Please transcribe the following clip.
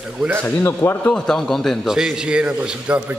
Saliendo cuarto, estaban contentos. Sí, era un resultado espectacular.